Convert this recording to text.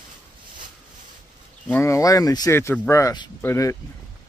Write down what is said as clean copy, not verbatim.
Well, on the land they say it's a brush, but it